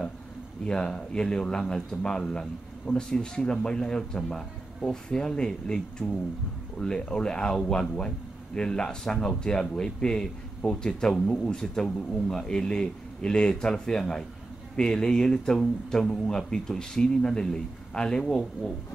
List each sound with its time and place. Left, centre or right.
0.7 s speech: centre